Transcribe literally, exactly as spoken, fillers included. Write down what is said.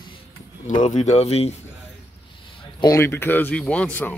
Lovey-dovey. Only because he wants some.